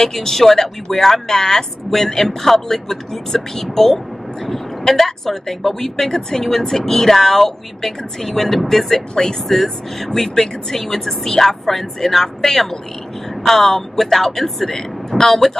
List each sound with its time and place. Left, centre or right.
0.0 s speech: centre
9.1 s speech: centre
9.5 s a woman's voice: centre